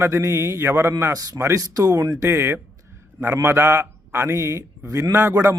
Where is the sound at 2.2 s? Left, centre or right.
Right.